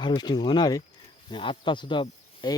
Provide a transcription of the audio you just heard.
Harvesting होणार आहे. आणि आत्तासुद्धा.